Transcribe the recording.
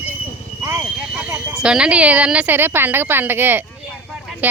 చూడండి, ఏదన్నా సరే పండగ పండగే.